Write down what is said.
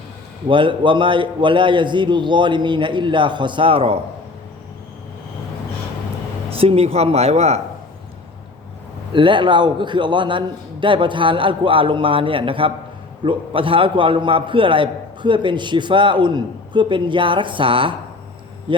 วะลา ยะซีดุซอลิมีนอิลลาคอซารอ ซึ่งมีความหมายว่า และเราก็คืออัลลอฮ์นั้นได้ประทานอัลกุรอานลงมาเนี่ยนะครับ ประทานอัลกุรอานลงมาเพื่ออะไรเพื่อเป็นชิฟาอุนเพื่อเป็นยารักษา